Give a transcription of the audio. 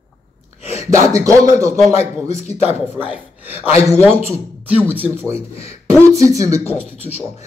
That the government does not like Bobrisky type of life and you want to deal with him for it. Put it in the constitution.